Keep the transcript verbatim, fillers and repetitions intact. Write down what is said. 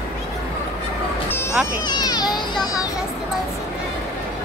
Okay. We're in Local Festival City.